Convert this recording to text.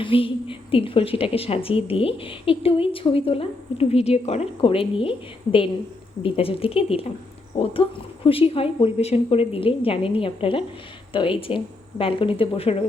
আমি তিলফলসিটাকে সাজিয়ে দিয়ে একটু ওই ছবি তোলা, একটু ভিডিও করার করে নিয়ে দেন বিদ্যাজ্যোতিকে দিলাম। ও তো খুশি হয় পরিবেশন করে দিলে, জানেনই আপনারা। তো এই যে ব্যালকনিতে বসে রয়েছে।